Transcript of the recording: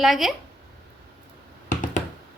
লাগে।